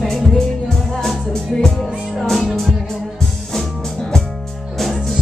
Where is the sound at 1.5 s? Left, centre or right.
Centre.